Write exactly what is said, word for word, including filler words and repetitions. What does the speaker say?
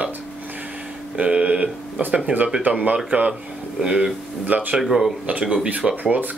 Lat. Następnie zapytam Marka, dlaczego, dlaczego Wisła Płock.